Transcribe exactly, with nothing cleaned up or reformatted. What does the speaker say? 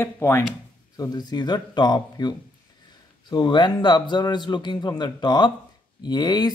Point. So this is the top view. So when the observer is looking from the top, A is